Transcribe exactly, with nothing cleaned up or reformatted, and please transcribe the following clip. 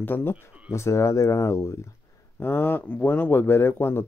Nos será de gran ayuda. Ah, bueno, volveré cuando.